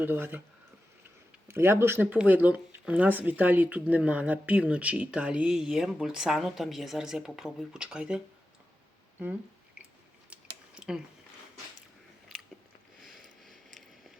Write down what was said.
Додавати. Яблучне повидло у нас в Італії тут нема. На півночі Італії є, Больцано там є. Зараз я попробую, почекайте.